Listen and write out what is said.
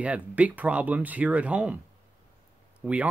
Have big problems here at home. We